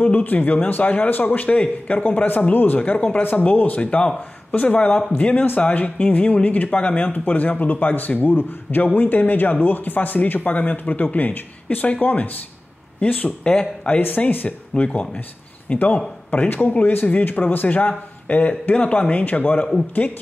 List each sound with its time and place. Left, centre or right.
0.0 s a man's voice: left
14.3 s a man's voice: left
15.7 s speech: left
16.4 s a man's voice: left